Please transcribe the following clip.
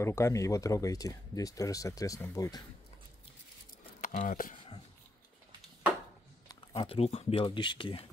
Руками его трогаете. Здесь тоже, соответственно, будет от рук биологические.